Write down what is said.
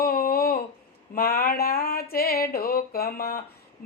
માળા છે ડોકમાં.